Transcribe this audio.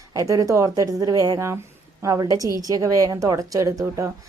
അതിലൊരു തോർത്തെടുത്തിട്ട് വേഗം അവളുടെ ചീച്ചിയൊക്കെ വേഗം തുടച്ചെടുത്തു കേട്ടോ.